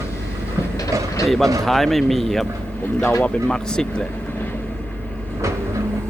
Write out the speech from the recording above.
นี่บั้นท้ายไม่มีครับ ผมเดาว่าเป็น Mark 6 แหละ